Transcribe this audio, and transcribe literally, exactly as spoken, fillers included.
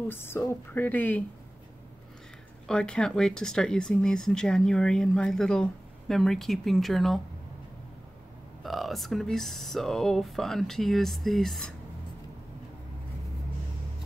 So pretty. Oh, I can't wait to start using these in January in my little memory keeping journal. Oh, it's gonna be so fun to use these.